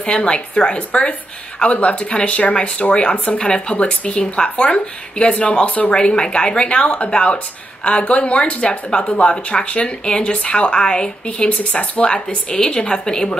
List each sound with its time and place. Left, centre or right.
0.0 s a woman's voice: left
5.9 s a woman's voice: left